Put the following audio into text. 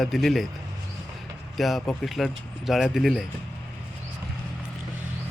दिलेल्या आहेत, त्या पॉकेट्सला जाळ्या दिलेल्या आहेत.